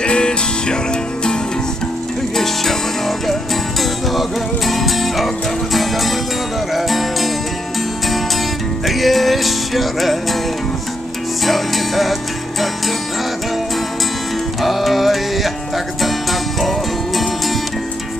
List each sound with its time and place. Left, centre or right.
0.0 s music: centre
2.3 s music: centre
4.1 s music: centre
8.8 s music: centre
11.4 s music: centre
14.6 s music: centre